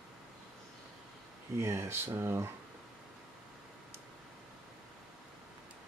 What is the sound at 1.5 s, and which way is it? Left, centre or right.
Speech, right.